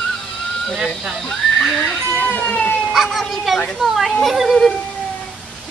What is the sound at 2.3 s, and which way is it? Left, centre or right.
Speech, left.